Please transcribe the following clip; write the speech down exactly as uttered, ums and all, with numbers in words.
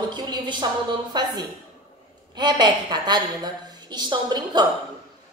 O que o livro está mandando fazer. Rebeca e Catarina estão brincando.